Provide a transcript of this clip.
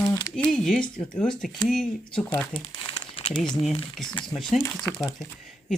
І є ось такі цукати. Різні такі смачненькі цукати. І